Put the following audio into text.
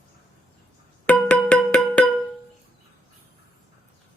(no speech)